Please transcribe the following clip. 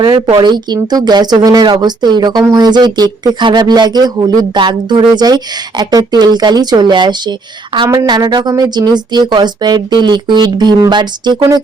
করার পরেই কিন্তু গ্যাস ওভেনের অবস্থা এরকম হয়ে যায়, দেখতে খারাপ লাগে, হলুদ দাগ ধরে যায়, একটা তেলকালি চলে আসে। আমরা নানা রকমের জিনিস দিয়ে, কসবাইট দিয়ে, লিকুইড, ভিমবার, যে কোনো।